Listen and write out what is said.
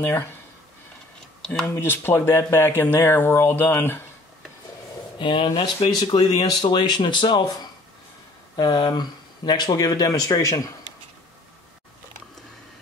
There. And we just plug that back in there and we're all done. And that's basically the installation itself. Next we'll give a demonstration.